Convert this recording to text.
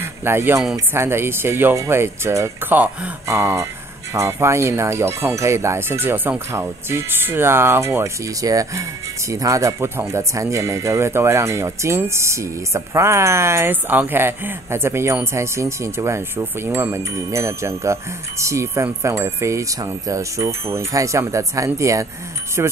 来用餐的一些优惠折扣啊。好，欢迎呢，有空可以来，甚至有送烤鸡翅啊，或者是一些其他的不同的餐点，每个月都会让你有惊喜，surprise。OK，来这边用餐心情就会很舒服，因为我们里面的整个气氛氛围非常的舒服。你看一下我们的餐点，是不是？